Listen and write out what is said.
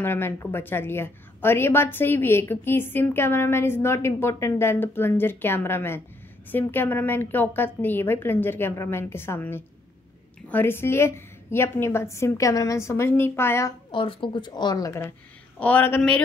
Cameraman को बचा लिया। और ये बात सही भी है क्योंकि Sim cameraman is not important than the plunger cameraman. Sim cameraman की औकात नहीं है भाई प्लंजर कैमरामैन के सामने, और इसलिए ये अपनी बात सिम कैमरामैन समझ नहीं पाया और उसको कुछ और लग रहा है। और अगर मेरे